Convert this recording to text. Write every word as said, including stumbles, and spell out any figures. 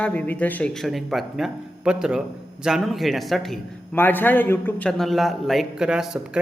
विविध शैक्षणिक बातम्या, पत्र जाणून घेण्यासाठी माझ्या या यूट्यूब चॅनलला लाईक करा, सबस्क्राईब.